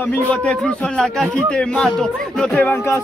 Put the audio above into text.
Amigo, te cruzo en la calle y te mato. No te bancas.